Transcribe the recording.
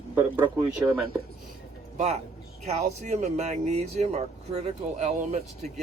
Бракуючі елементи. But calcium and magnesium are critical elements to get.